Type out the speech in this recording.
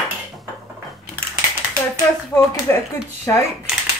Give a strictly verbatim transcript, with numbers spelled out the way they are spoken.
So first of all, give it a good shake.